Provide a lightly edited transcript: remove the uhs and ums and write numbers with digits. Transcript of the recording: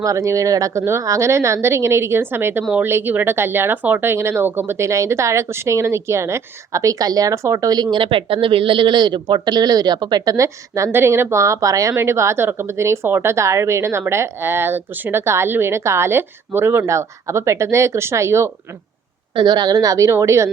മറിഞ്ഞു വീണ് കിടക്കുന്നു. അങ്ങനെ നന്ദൻ ഇങ്ങനെ ഇരിക്കുന്ന സമയത്ത് മുകളിലേക്ക് ഇവരുടെ കല്യാണ ഫോട്ടോ ഇങ്ങനെ നോക്കുമ്പോഴത്തേന് അതിന്റെ താഴെ കൃഷ്ണ ഇങ്ങനെ നിൽക്കുകയാണ്. അപ്പോൾ ഈ കല്യാണ ഫോട്ടോയിൽ ഇങ്ങനെ പെട്ടെന്ന് വിള്ളലുകൾ വരും, പൊട്ടലുകൾ വരും. അപ്പോൾ പെട്ടെന്ന് നന്ദൻ ഇങ്ങനെ പറയാൻ വേണ്ടി വാ തുറക്കുമ്പോഴത്തേന് ഈ ഫോട്ടോ താഴെ വീണ് നമ്മുടെ കൃഷ്ണയുടെ കാലിൽ വീണ് കാല് മുറിവുണ്ടാവും. അപ്പോൾ പെട്ടെന്ന് കൃഷ്ണ അയ്യോ എന്ന് പറയും. അങ്ങനെ നവീൻ ഓടി വന്ന്.